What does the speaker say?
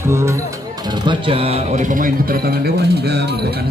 Terbaca oleh pemain Putra Tangan Dewa hingga membuahkan.